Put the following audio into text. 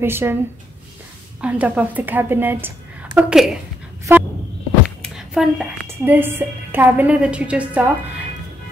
On top of the cabinet. Okay, fun fact, this cabinet that you just saw,